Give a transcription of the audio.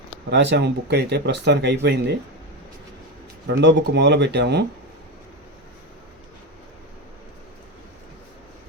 రాసాము. Book అయితే ప్రస్తుతానికి అయిపోయింది. రెండో బుక్ మొదలు పెట్టాము.